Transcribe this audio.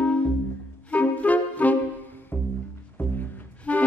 (no speech)